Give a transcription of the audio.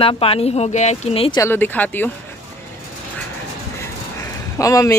पानी हो गया है कि नहीं, चलो दिखाती हूँ। और मम्मी।